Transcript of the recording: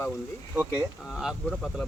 బాగుంది. ఓకే. ఆకు కూడా పతల.